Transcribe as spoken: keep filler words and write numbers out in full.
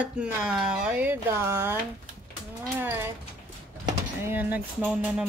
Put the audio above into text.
Now, are you done? Alright. Ayan, nag-snow na naman.